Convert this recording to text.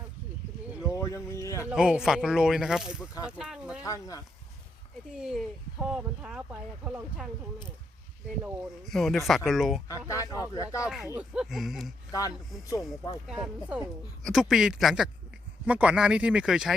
ขีดตรงนี้ โลยังมีอ่ะ โอ้ฝักละโลเลยนะครับ ไอ้บุคคามาทั่งอ่ะ ไอ้ที่ท่อมันเท้าไปอะเขาลองชั่งตรงนั้นได้โลนึง โอ้ได้ฝักละโล หักก้านออกเหลือ9 ขีด อืม ก้านมันส่งออกไป การส่ง ทุกปีหลังจากเมื่อก่อนหน้านี้ที่ไม่เคยใช้